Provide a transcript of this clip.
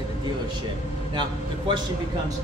The dealership. Now, the question becomes,